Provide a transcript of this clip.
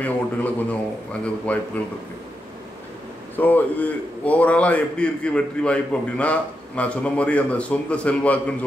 ஓட்டுகளை கொஞ்சம் வாங்கிறதுக்கு வாய்ப்புகள் இருக்குது. ஸோ இது ஓவராலாக எப்படி இருக்குது வெற்றி வாய்ப்பு அப்படின்னா, நான் சொன்ன மாதிரி அந்த சொந்த செல்வாக்குன்னு.